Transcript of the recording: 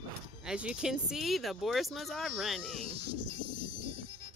As you can see, the Boersmas are running.